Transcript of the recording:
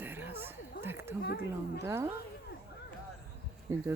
Teraz tak to wygląda.